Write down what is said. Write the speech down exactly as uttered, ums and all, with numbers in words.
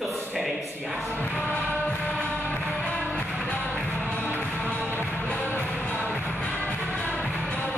To szczerej przyjaźni.